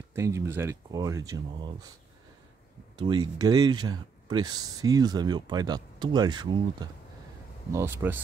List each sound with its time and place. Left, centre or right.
0.1 s speech: centre
3.0 s speech: centre